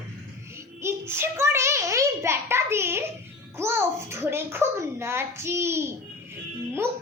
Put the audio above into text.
ইচ্ছে করে এই বেটাদের গোঁফ ধরে খুব নাচি, মুখ।